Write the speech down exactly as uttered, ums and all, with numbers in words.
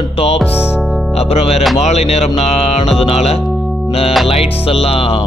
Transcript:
Tops. அப்புறம் வேறு மாலை நேரம் ஆனதுனால லைட்ஸ் எல்லாம்.